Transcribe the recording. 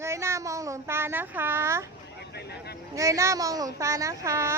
เงยหน้ามองหลวงตานะคะ เงยหน้ามองหลวงตานะคะ